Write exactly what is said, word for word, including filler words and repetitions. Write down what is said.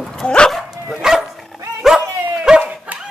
Let me.